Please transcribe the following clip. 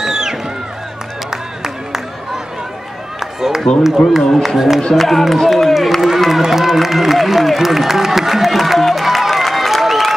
Chloe Perlow for Sacramento State in the lead on the final 100 meters here in the first of two sections.